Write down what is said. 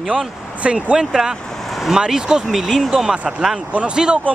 Se encuentra Mariscos Milindo Mazatlán, conocido